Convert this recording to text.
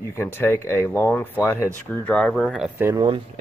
You can take a long flathead screwdriver, a thin one,